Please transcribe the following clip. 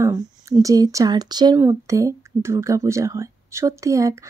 যে চার্চের মধ্যে দুর্গাপূজা হয়, সত্যি এক।